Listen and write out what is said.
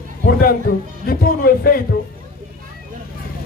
Portanto, de tudo efeito.